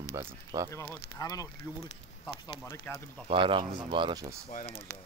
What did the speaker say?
Günbəzin. Bax. Bax, həmin o yumru daşdan var, qədim daşdan. Bayramınız mübarək olsun. Bayram ocağı.